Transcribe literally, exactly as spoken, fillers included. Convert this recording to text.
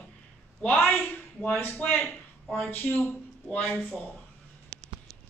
Y, y squared, y cubed, y four.